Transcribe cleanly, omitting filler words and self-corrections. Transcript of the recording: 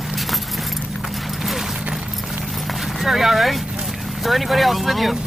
Sir, you all right? Is there anybody else with you?